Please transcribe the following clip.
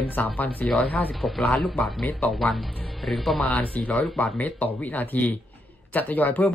3,456 ล้านลูกบาศก์เมตรต่อวัน หรือประมาณ 400 ลูกบาศก์เมตรต่อวินาที จะทยอยเพิ่ม